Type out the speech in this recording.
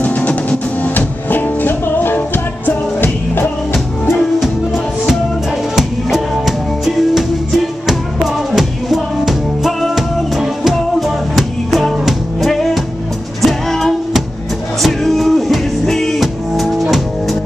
Here come old Flat Top, he come grooving up slowly. He got juju eyeball, he one Harlem roller. He got hair down to his knees.